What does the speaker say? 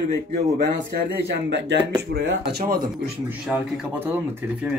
Bekliyor bu. Ben askerdeyken gelmiş buraya. Açamadım. Dur şimdi şu şarkıyı kapatalım mı? Telif yemeyelim.